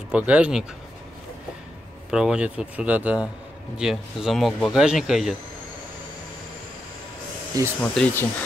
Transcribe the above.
Багажник проводит вот сюда, да, где замок багажника идет. И смотрите,